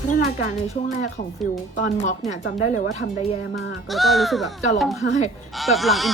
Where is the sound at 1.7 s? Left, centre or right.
Left.